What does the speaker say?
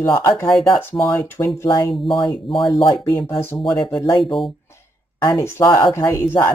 Like, okay, that's my twin flame, my light being person, whatever label. And it's like, okay, is that